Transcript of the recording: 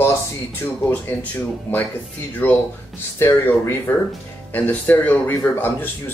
Boss CE2 goes into my Cathedral stereo reverb, and the stereo reverb, I'm just using